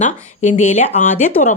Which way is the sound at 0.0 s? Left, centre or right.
Left.